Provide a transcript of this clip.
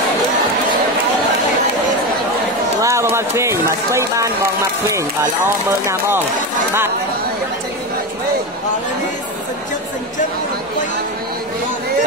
វ៉ាបងម៉ាត់ឆ្វេងបាទឆ្វេងបានបងម៉ាត់ឆ្វេងបាទល្អមើលណាស់បងបាទ បាទនេះសញ្ជឹកសញ្ជឹក។